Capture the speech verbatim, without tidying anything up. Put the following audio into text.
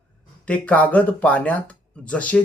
ते कागद पाण्यात जसे.